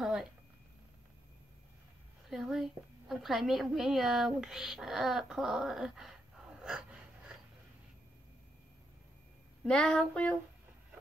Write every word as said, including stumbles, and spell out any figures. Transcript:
Really? Okay, we uh, uh, may I help you?